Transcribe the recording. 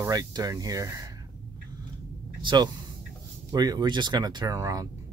Right turn here. So we're just gonna turn around.